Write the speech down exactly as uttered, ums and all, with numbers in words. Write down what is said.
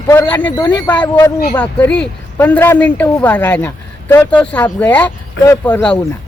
पोरगाने दोन्ही पाय वर उभा करी पंधरा मिनिटं उभा राहना, तर तो साप गया, तर पोरगा उन्हा.